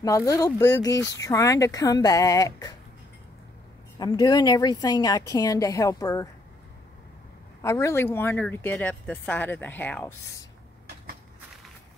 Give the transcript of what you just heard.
My little Boogie's trying to come back. I'm doing everything I can to help her. I really want her to get up the side of the house.